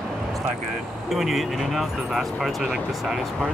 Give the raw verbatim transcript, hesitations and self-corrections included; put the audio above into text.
It's not good. When you eat In-N-Out, the last parts are like the saddest parts.